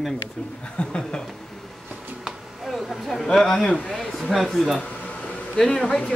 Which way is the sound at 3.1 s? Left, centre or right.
Centre.